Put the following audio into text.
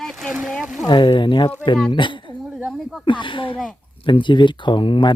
ได้เต็มแล้วพอ เออนี่ครับเป็น ถุงเหลืองนี่ก็กลับเลยแหละ เป็นชีวิตของมา